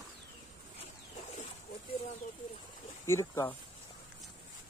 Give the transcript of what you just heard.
இருக்கா?